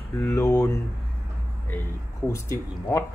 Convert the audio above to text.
Clone a Coldsteel emote.